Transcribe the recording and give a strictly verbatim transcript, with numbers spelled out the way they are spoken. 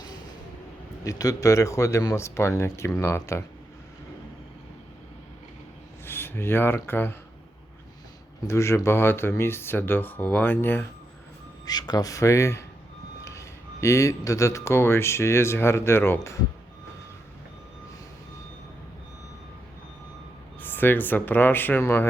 І тут переходимо спальня кімната. Ярка. Дуже багато місця до ховання, шкафи. І додатково ще є гардероб. Всіх запрошуємо.